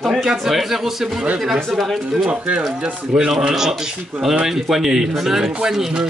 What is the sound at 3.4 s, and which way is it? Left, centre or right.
Speech, centre.